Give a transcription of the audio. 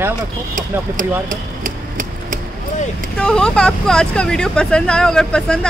ख्याल रखो अपने अपने परिवार का। तो होप आपको आज का वीडियो पसंद आया। अगर पसंद